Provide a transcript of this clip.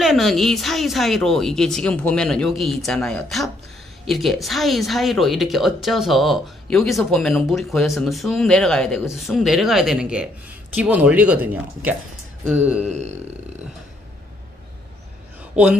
원래는 이 사이사이로 이게 지금 보면은 여기 있잖아요. 탑 이렇게 사이사이로 이렇게 얹어서 여기서 보면은 물이 고였으면 쑥 내려가야 되고, 그래서 쑥 내려가야 되는 게 기본 원리거든요. 그러니까.